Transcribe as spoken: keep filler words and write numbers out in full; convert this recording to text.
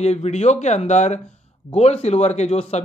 ये वीडियो के अंदर गोल्ड सिल्वर के जो सभी।